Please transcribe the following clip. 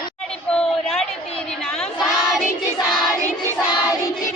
పోరాడి తీరిన. సాధించి సాధించి సాధించి.